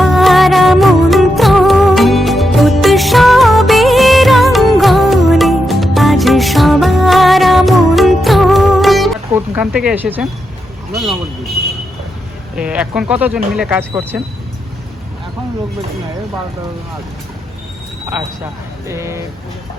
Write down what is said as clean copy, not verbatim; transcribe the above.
আমন্ত্রণ উৎসবের অঙ্গনে আজ সবার আমন্ত্রণ। কোনখান থেকে এসেছেন? আমরা নবদ্বীপ। এখন কতজন মিলে কাজ করছেন? এখন লোক বেশি নাই, এই 12-13 জন আছে। আচ্ছা।